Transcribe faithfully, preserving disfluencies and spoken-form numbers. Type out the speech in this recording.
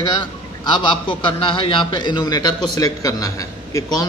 अब आपको करना है यहाँ पे इनोमिनेटर को सिलेक्ट करना है कि कौन।